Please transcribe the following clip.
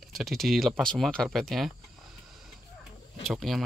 Jadi dilepas semua karpetnya. Joknya.